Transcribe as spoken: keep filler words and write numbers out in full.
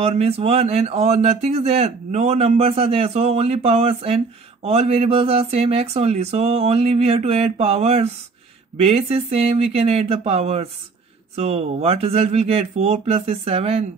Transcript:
Power means one, and all nothing is there, no numbers are there, so only powers, and all variables are same, x only, so only we have to add powers. Base is same, we can add the powers. So what result we'll get? four plus is seven.